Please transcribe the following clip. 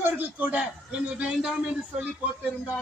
கூட என்னை வேண்டாம் என்று சொல்லி போட்டிருந்தார்.